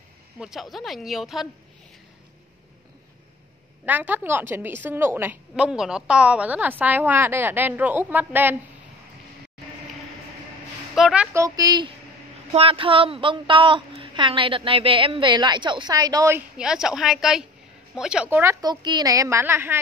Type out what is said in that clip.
Một chậu rất là nhiều thân. Đang thắt ngọn chuẩn bị sưng nụ này. Bông của nó to và rất là sai hoa. Đây là Dendro Úc mắt đen. Korat Koki, hoa thơm, bông to. Hàng này đợt này về em về loại chậu size đôi, nghĩa là chậu 2 cây. Mỗi chậu Korat Koki này em bán là